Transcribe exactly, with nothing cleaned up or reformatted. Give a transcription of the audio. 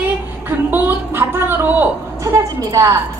근본 바탕으로 찾아집니다.